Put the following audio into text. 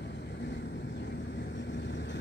(no speech)